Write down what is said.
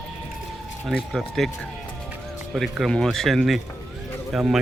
आणि प्रत्येक परिक्रमावासियांनी या.